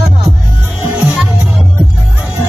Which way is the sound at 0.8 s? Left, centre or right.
Right.